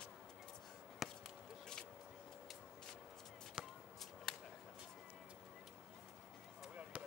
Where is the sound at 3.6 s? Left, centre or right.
Centre.